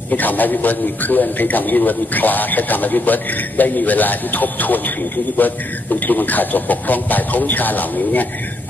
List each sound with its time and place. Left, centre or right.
0.1 s a man's voice: left